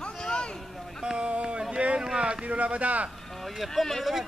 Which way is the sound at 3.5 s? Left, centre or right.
Centre.